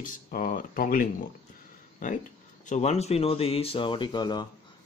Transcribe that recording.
Toggling mode, right? So once we know this what you call